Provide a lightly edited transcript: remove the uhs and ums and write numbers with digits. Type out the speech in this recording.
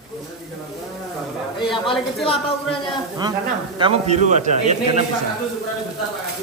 Yang paling kecil apa ukurannya? Hah? Kamu biru ada, ya 36 bisa.